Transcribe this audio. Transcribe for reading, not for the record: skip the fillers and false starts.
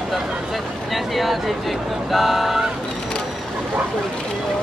둘, 셋. 안녕하세요, 제이제이입니다.